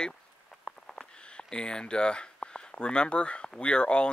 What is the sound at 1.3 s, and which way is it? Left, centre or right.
Speech, centre.